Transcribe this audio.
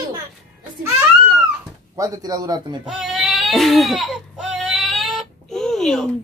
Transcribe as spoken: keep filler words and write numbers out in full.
¿Cuánto te irá a durar también?